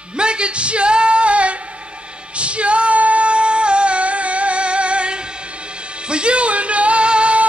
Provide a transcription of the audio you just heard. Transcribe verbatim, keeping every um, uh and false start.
Make it shine, shine for you and I.